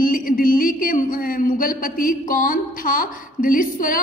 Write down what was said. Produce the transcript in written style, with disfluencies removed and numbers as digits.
दिल्ली के मुगलपति कौन था? दिलीश्वर।